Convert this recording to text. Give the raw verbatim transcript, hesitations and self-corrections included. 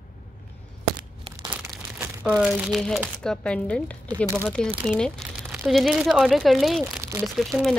और ये है इसका पेंडेंट जो कि बहुत ही हसीन है। तो जल्दी जल्दी से ऑर्डर कर लें, डिस्क्रिप्शन में।